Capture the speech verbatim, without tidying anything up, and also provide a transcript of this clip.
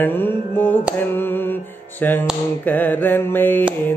Shanmugan Sankaran.